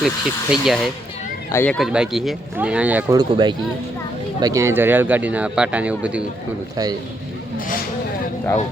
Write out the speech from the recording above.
Fit થઈ ગયા છે. આ એક જ બાકી છે અને અહીંયા ઘોડકું બાકી છે. બાકી અહીંયા જો રેલગાડીના પાટાને એવું બધું ઓલું થાય. તો આવું.